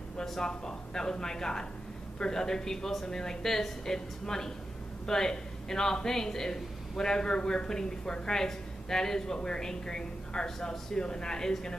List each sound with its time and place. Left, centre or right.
0.2 s speech: centre